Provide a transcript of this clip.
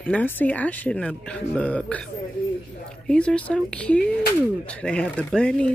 Now see, I shouldn't have, look. These are so cute. They have the bunnies.